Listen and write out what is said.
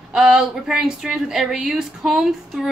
Repairing strands with every use. Comb through.